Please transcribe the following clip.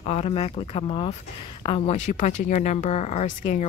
Automatically come off once you punch in your number or scan your